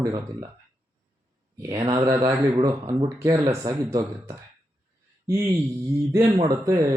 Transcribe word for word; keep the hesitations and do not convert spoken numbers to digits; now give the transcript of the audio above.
ಇರೋದಿಲ್ಲ. ಏನಾದರೆ ಅದಾಗಲಿ ಬಿಡು ಅಂದ್ಬಿಟ್ಟು ಕೇರ್ಲೆಸ್ ಆಗಿ ಇದ್ದೋಗಿರ್ತಾರೆ. ಈ ಇದೇನು ಮಾಡುತ್ತೆ?